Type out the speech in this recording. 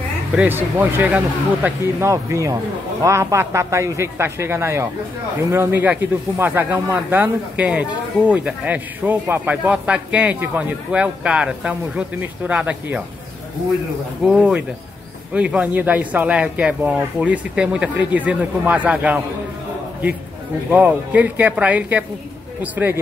Preço bom, chegando fruta aqui novinho, ó. Ó as batatas aí, o jeito que tá chegando aí, ó. E o meu amigo aqui do Ipu Mazagão mandando quente. Cuida, é show, papai. Bota quente, Ivanildo. Tu é o cara. Tamo junto e misturado aqui, ó. Cuida, cuida. O Ivanildo aí só leva que é bom. Por isso que tem muita freguesia no Ipu Mazagão. Que, ó, o que ele quer pra ele, quer pros fregueses.